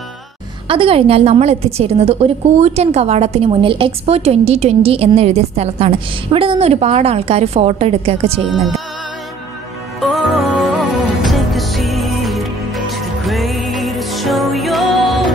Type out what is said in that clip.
അത് കഴിഞ്ഞാൽ നമ്മൾ എത്തിച്ചേരുന്നത് ഒരു കൂറ്റൻ കവാടത്തിന് മുന്നിൽ എക്സ്പോ 2020 എന്നെഴുതിയ സ്ഥലത്താണ്. ഇവിടെ നിന്ന് ഒരുപാട് ആൾക്കാർ ഫോട്ടോ എടുക്കുകയൊക്കെ ചെയ്യുന്നുണ്ട്. Oh, take a seat to the greatest show you'll.